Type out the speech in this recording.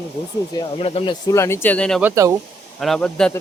ભૂસું છે. હમણાં તમને સુલા નીચે જઈને બતાવું. અને આ બધા.